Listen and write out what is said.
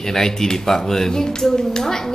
An IT department. You do not.